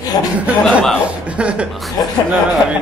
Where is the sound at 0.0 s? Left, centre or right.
Left.